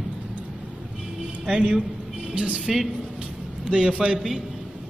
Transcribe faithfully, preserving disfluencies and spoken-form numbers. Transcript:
And you just fit the F I P.